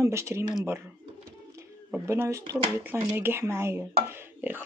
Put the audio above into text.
بشتريه من بره. ربنا يستر ويطلع ناجح معايا.